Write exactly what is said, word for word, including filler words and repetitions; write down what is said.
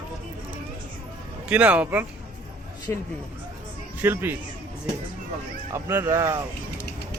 কি নাম আপনার? শিল্পী। শিল্পী। জি। আপনার আহ,